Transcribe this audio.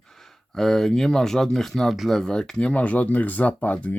Nie ma żadnych nadlewek, nie ma żadnych zapadnięć.